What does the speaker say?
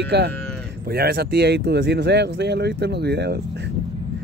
Pues ya ves a ti ahí, tus vecinos, usted ya lo he visto en los videos.